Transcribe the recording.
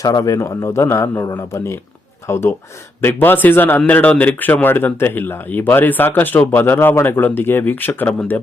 ವಿಚಾರವೇನು ಅನ್ನೋದನ್ನ ನೋಡೋಣ ಬನ್ನಿ. ಹೌದು, big boss season 12 ನಿರೀಕ್ಷೆ ಮಾಡಿದಂತೆ ಇಲ್ಲ. ಈ ಬಾರಿ ಸಾಕಷ್ಟು ಬದಲಾವಣೆಗಳೊಂದಿಗೆ ವೀಕ್ಷಕರ ಮುಂದೆ.